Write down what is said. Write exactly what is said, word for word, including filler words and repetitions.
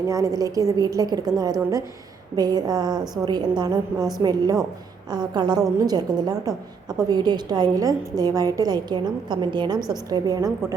ഞാനിതിലേക്ക് ഇത് വീട്ടിലേക്ക് എടുക്കുന്നതായതുകൊണ്ട് ബേ സോറി എന്താണ് സ്മെല്ലോ കളറോ ഒന്നും ചേർക്കുന്നില്ല കേട്ടോ. അപ്പോൾ വീഡിയോ ഇഷ്ടമായെങ്കിൽ ദയവായിട്ട് ലൈക്ക് ചെയ്യണം, കമൻറ്റ് ചെയ്യണം, സബ്സ്ക്രൈബ് ചെയ്യണം. കൂട്ടുകാർ.